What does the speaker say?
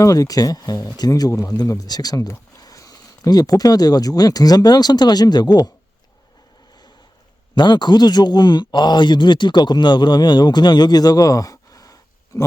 이렇게 기능적으로 만든 겁니다. 색상도. 이게 보편화돼 가지고 그냥 등산 배낭 선택하시면 되고, 나는 그것도 조금 이게 눈에 띌까 겁나 그러면 여러분 그냥 여기에다가.